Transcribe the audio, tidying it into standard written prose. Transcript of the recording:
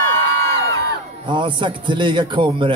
Ja, sakteliga kommer det.